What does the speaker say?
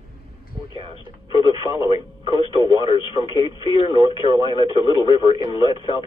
Forecast for the following coastal waters from Cape Fear, North Carolina to Little River Inlet, South.